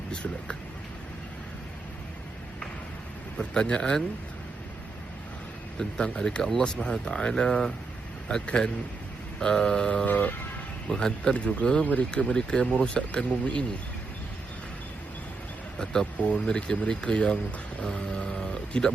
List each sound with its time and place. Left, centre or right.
0.1 s speech: centre
3.3 s speech: centre
5.8 s speech: centre
10.1 s vehicle: left
10.8 s speech: centre
15.8 s speech: centre